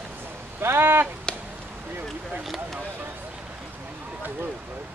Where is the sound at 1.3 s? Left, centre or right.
Centre.